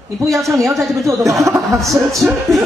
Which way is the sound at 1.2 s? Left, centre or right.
Right.